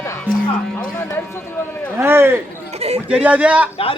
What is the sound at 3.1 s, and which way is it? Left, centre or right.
Speech, right.